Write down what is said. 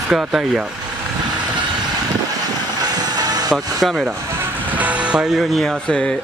カータイヤ、バックカメラ、パイオニア製。